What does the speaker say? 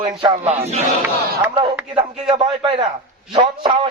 ইনশাআল্লাহ। আমরা হুমকি ধামকিকে ভয় পাই না, সৎ সাহস।